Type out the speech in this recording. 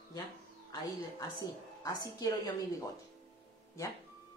¿Ya? Ahí, así, así quiero yo mi bigote, ¿ya?